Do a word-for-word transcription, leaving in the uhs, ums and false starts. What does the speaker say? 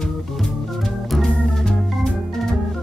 (no speech)